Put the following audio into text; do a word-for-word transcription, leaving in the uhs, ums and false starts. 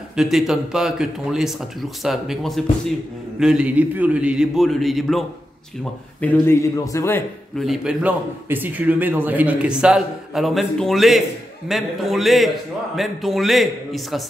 Ne t'étonne pas que ton lait sera toujours sale. Mais comment c'est possible? Le lait, il est pur, le lait, il est beau, le lait, il est blanc. Excuse-moi. Mais le lait, il est blanc, c'est vrai. Le lait, il peut être blanc. Mais si tu le mets dans un keli qui est sale, alors même ton lait, même ton lait, même ton lait, il sera sale.